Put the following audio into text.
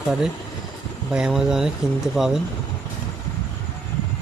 ফ্লিপকার্টে বা অ্যামাজনে কিনতে পাবেন।